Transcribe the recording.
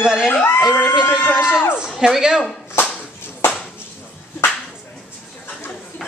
Everybody, are you ready for your three questions? Here we go.